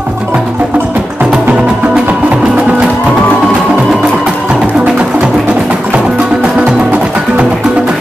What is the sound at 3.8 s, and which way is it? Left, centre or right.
Music, centre.